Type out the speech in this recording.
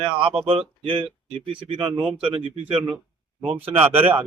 આ બાબત જે જીપીસીબીના નોર્મ્સ અને જીપીસી નોર્મ્સના આધારે.